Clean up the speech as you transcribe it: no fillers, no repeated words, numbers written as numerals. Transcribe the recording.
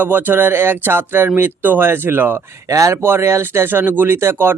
বছরের এক ছাত্রের মৃত্যু হয়েছিল। এরপর রেল স্টেশনগুলিতে কঠোর।